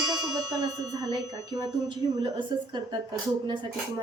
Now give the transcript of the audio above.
तुमच्यासोबत पण असं झालंय का, किंवा तुमचीही मुलं असंच करतात का झोपण्यासाठी तुम्हाला?